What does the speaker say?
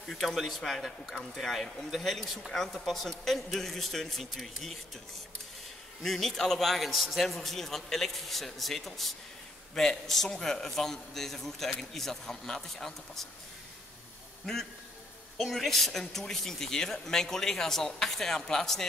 U kan weliswaar daar ook aan draaien om de hellingshoek aan te passen en de ruggensteun vindt u hier terug. Nu, niet alle wagens zijn voorzien van elektrische zetels. Bij sommige van deze voertuigen is dat handmatig aan te passen. Nu, om u rechts een toelichting te geven, mijn collega zal achteraan plaatsnemen.